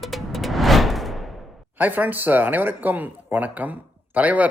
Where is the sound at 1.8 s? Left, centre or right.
Right.